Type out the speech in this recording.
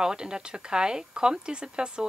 In der Türkei kommt diese Person.